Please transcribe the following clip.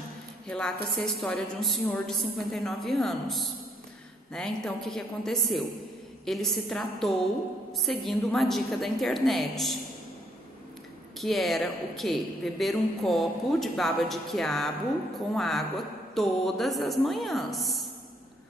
Relata-se a história de um senhor de 59 anos, né? Então, o que que aconteceu? Ele se tratou seguindo uma dica da internet, que era o quê? Beber um copo de baba de quiabo com água todas as manhãs.